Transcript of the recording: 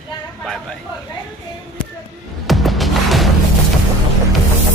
Bye bye.